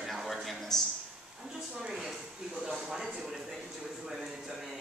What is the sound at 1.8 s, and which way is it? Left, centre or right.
Speech, centre.